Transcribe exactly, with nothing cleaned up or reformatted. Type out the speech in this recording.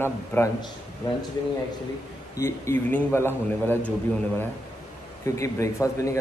Brunch, brunch भी नहीं है एक्चुअली, ये इवनिंग वाला होने वाला है जो भी होने वाला है, क्योंकि ब्रेकफास्ट भी नहीं।